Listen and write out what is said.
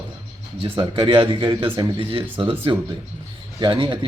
जे सरकारी अधिकारी त्या समितीचे सदस्य होते त्यांनी अतिशय.